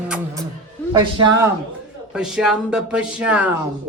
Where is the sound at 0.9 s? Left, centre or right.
Centre.